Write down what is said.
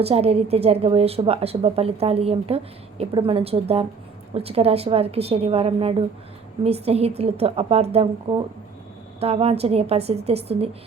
గోచార రీత్యా జరగబోయే శుభ అశుభ ఫలితాలు ఏమిటో ఇప్పుడు మనం చూద్దాం. వృశ్చిక రాశి వారికి శనివారం నాడు మీ స్నేహితులతో అపార్థంకు అవాంఛనీయ పరిస్థితి తెస్తుంది.